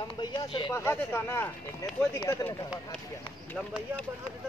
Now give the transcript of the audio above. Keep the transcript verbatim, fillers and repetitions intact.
लंबैया sir बढ़ा देता ना, कोई दिक्कत नहीं था। लंबैया बढ़ा देता।